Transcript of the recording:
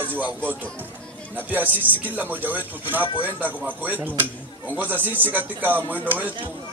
Wa Ugoto. Na pia sisi kila mmoja wetu tunapoenda kwa kwetu, ongoza sisi katika mwendo wetu.